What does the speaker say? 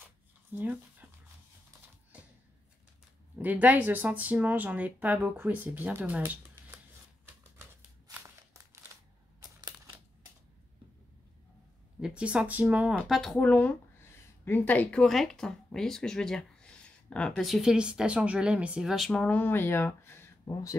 Yep. Des dies de sentiments, j'en ai pas beaucoup et c'est bien dommage. Des petits sentiments pas trop longs, d'une taille correcte. Vous voyez ce que je veux dire? Parce que félicitations, je l'ai, mais c'est vachement long et bon, c'est